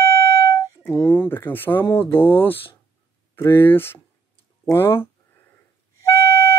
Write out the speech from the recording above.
1, descansamos, 2, 3, 4.